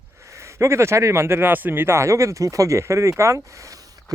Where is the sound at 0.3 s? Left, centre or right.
Right.